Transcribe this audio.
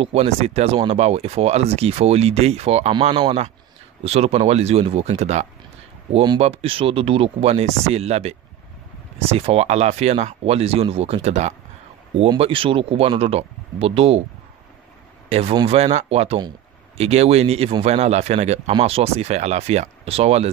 Kʋbanɩ sɩ tɛzɩ wɛna baa we, ɩfɔwɛ ariziki, ɩfɔwɛ liideé, ɩfɔwɛ amaana wɛna. Ɩsɔɔ ɖʋ kpana walɩzɩ wɛ nɩvɔɔ kɩŋkɩ daa. Wenba Ɩsɔɔ ɖoduuro kʋbanɩ sɩ labɩ, sɩ fɔwɛ alaafɩya na, walɩzɩ wɛ nɩvɔɔ kɩŋkɩ daa. Wenba Ɩsɔɔ ɖʋ kʋbanɩ ɖɔɖɔ bʋdʋ ɩvɩnvɛna waatɔŋ. Ɩgɛ weeni ɩvɩnvɛna alaafɩya na gɛ, ama Ɩsɔɔ sɩ fɛyɩ alaafɩya. Ɩsɔɔ walɩzɩ.